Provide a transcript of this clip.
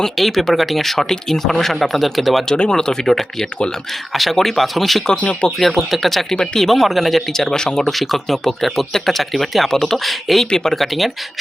এই পেপার কাটিংয়ের সঠিক ইনফরমেশনটা আপনাদেরকে দেওয়ার জন্যই মূলত ভিডিওটা ক্রিয়েট করলাম। আশা করি প্রাথমিক শিক্ষক নিয়োগ প্রক্রিয়ার প্রত্যেকটা চাকরি প্রার্থী এবং অর্গানাইজার টিচার বা সংগঠক শিক্ষক নিয়োগ প্রক্রিয়ার প্রত্যেকটা চাকরি প্রার্থী আপাতত এই পেপার কাটিংয়ের